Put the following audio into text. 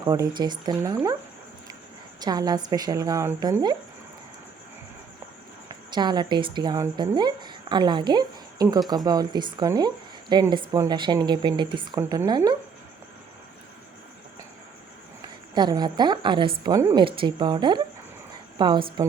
పకోడీ చేస్తున్నాను. చాలా స్పెషల్గా ఉంటుంది, చాలా టేస్టీగా ఉంటుంది. అలాగే ఇంకొక బౌల్ తీసుకొని 2 స్పూన్ల శనగపిండి తీసుకుంటున్నాను. తర్వాత అర స్పూన్ మిర్చి పౌడర్, పావు స్పూన్.